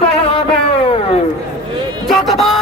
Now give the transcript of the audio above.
হবে। যতবার।